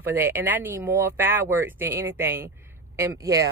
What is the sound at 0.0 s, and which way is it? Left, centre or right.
Speech, centre.